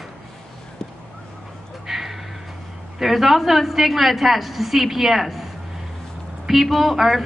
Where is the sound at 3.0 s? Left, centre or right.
Centre.